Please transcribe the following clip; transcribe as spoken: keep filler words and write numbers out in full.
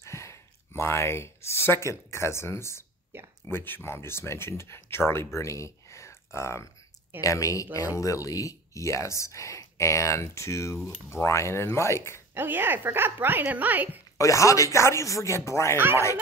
My second cousins, Yeah. which Mom just mentioned, Charlie, Brittany, um, And Lily. Emmy, and Lily, yes, and to Brian and Mike. Oh, yeah, I forgot Brian and Mike. Oh, yeah, how did how do you forget Brian and I Mike?